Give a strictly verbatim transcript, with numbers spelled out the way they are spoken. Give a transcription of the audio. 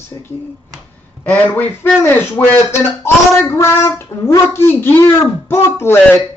Hickey. And we finish with an autographed rookie gear booklet.